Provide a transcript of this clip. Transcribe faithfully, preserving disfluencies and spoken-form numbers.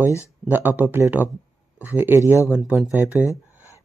The upper plate of area one point five.